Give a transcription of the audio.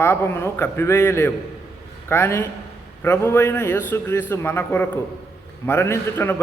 పాపమును కప్పివేయలేవు. కానీ ప్రభువైన యేసుక్రీస్తు మన కొరకు మరణించుటను.